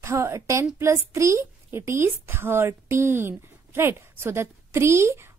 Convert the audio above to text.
10 plus 3, it is 13, right? So the 3